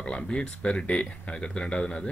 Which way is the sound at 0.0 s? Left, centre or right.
Left.